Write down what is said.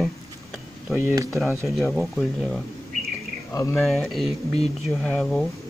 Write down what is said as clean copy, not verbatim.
तो ये इस तरह से जो है वो खुल जाएगा। अब मैं एक बीड जो है वो।